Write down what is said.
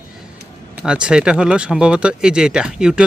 আচ্ছা, এটা হলো সম্ভবত এই যে এটা।